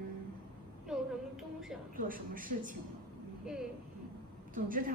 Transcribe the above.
用什么东西？做什么事情了？总之他。